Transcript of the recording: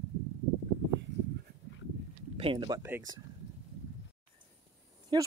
Pain in the butt pigs. Here's